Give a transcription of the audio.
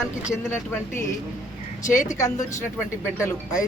చెందినటువంటి చేతికి అందొచ్చినటువంటి బిడ్డలు.